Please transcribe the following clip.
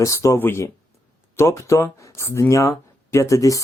Христової, тобто з дня 50.